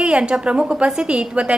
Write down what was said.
यांच्या प्रमुख उपस्थितीत व.